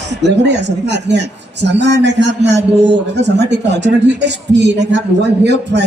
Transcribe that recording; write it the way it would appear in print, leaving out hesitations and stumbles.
หรือคนที่อยากสัมผัสเนี่ยสามารถนะครับมาดูแล้วก็สามารถติดต่อเจ้าหน้าที่ HP นะครับหรือว่า Help Plan.